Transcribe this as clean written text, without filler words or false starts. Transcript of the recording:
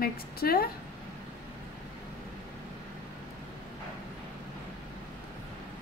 Next.